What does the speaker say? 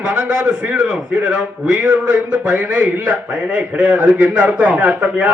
வணங்காத சீடனும் சீடரும் உயிரோட இருந்து பயனே இல்ல. பயனே கிடையாது. அதுக்கு என்ன அர்த்தம்? என்ன அர்த்தம்?